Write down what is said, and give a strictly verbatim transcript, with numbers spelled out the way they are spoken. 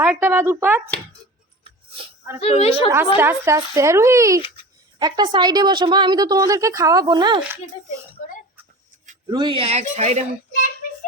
আরেকটা বাদুর পাত। আস্তে আস্তে আস্তে। রুহি, একটা সাইডে বসো মা, আমি তো তোমাদেরকে খাওয়াবো না। রুই এক সাইডে।